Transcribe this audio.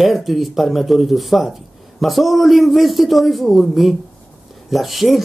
Certo i risparmiatori truffati, ma solo gli investitori furbi. La scelta.